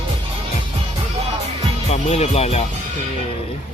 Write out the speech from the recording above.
ฝ่ามือเรียบร้อยแล้ว